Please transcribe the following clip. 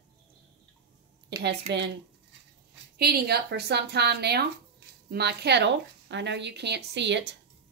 It has been heating up for some time now. My kettle, I know you can't see it.